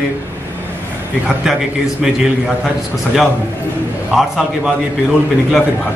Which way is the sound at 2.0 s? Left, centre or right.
Centre.